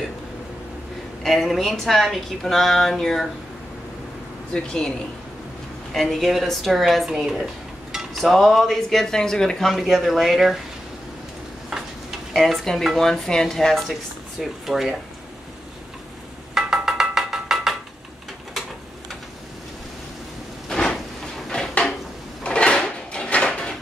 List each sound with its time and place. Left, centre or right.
1.2 s a woman's voice: centre
4.5 s speech: centre
5.9 s a woman's voice: centre
11.7 s tick-tock: centre
12.4 s a woman's voice: centre
16.5 s a sound: centre
20.6 s a sound: centre
22.4 s drawer open or close: centre